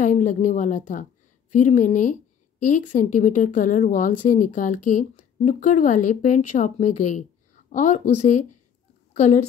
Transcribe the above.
Time लगने वाला था। फिर मैंने 1 centimetre colour wall से निकाल के नुक्कड़ वाले पेंट शॉप में गई और उसे कलर।